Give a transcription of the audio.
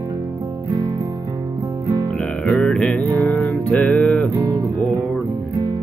When I heard him tell the warden.